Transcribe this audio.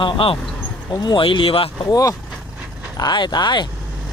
เอา โอ้ มั่วอีหลีวะ โอ้ ตาย ตาย